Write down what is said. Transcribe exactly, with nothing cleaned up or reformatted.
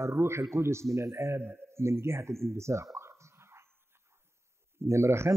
الروح القدس من الآب من جهة الانبثاق. نمرة خمسة.